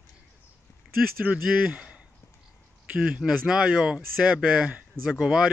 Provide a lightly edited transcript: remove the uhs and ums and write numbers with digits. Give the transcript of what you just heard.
Tisti ljudje, ki ne znajo sebe zagovarjati.